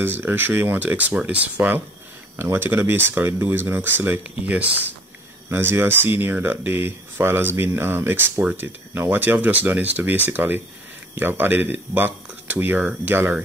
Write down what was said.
Are you sure you want to export this file? And what you're going to basically do is going to select yes. And as you have seen here that the file has been exported. Now what you have just done is to basically, you have added it back to your gallery.